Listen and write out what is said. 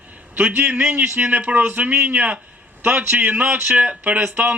Тоді нинішні непорозуміння так чи інакше перестануть.